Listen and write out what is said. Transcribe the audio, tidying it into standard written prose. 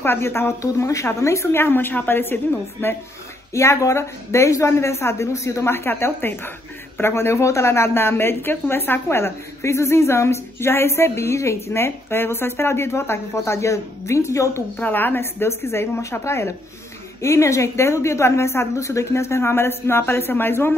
4 dias tava tudo manchado, nem sumia as manchas, aparecia de novo, né? E agora, desde o aniversário de Lucilda, eu marquei até o tempo. Pra quando eu voltar lá na médica, conversar com ela. Fiz os exames, já recebi, gente, né? Eu vou só esperar o dia de voltar, que eu vou voltar dia 20 de outubro pra lá, né? Se Deus quiser, e vou mostrar pra ela. E, minha gente, desde o dia do aniversário de Lucilda, aqui minhas pernas não apareceu mais uma.